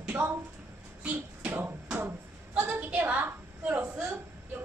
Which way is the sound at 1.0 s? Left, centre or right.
Right.